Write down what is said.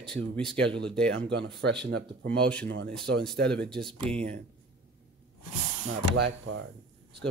To reschedule the date, I'm going to freshen up the promotion on it. So instead of it just being my black party, it's going